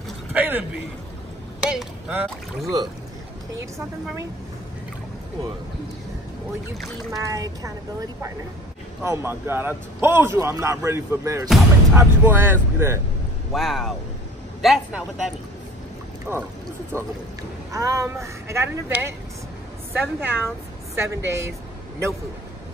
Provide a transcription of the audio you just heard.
Pay them be. Baby. Huh? What's up? Can you do something for me? What? Will you be my accountability partner? Oh my God, I told you I'm not ready for marriage. How many times you gonna ask me that? Wow. That's not what that means. Oh, what you talking about? I got an event, 7 pounds, 7 days, no food.